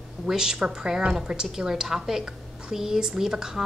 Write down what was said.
Wish for prayer on a particular topic, please leave a comment.